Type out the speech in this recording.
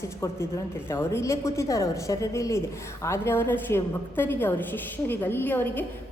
ಕೊಡ್ತಿದ್ರು ಅಂತ ಹೇಳ್ತಾರೆ. ಅವರು ಇಲ್ಲೇ ಕೂತಿದ್ದಾರೆ, ಅವರ ಶರೀರ ಇಲ್ಲೇ ಇದೆ. ಆದರೆ ಅವರ ಭಕ್ತರಿಗೆ, ಅವರ ಶಿಷ್ಯರಿಗೆ ಅಲ್ಲಿ ಅವರಿಗೆ.